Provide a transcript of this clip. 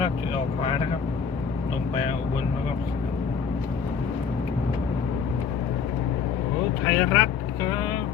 จะออกขวานะครับ ลงไปอุบลแล้วก็ โอ้ไทยรัฐครับ